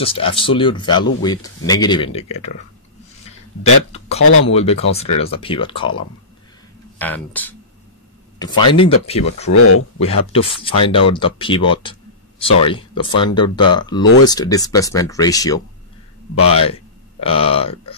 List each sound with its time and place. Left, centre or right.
0.0 s speech: centre
3.3 s a sound: centre
4.2 s speech: left
4.6 s speech: centre
9.5 s speech: left
9.9 s speech: centre
17.2 s speech: centre